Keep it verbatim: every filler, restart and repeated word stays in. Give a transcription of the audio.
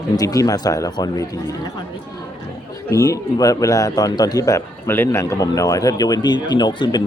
จริงๆพี่มาสายละครเวที ละครเวที อย่างนี้เวเวลาตอนตอนที่แบบมาเล่นหนังกับหม่อมน้อย ถ้ายกเว้นพี่พี่นกซึ่งเป็น